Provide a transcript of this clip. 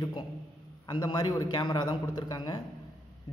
இருக்கும். அந்த மாதிரி ஒரு கேமரா தான் கொடுத்துருக்காங்க.